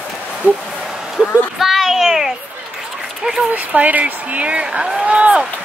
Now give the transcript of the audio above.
Oh. Fire! There's no spiders here. Oh!